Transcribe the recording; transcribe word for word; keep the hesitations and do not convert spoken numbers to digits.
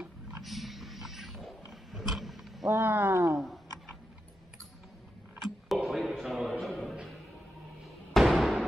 Wow. Hopefully, somewhere or something.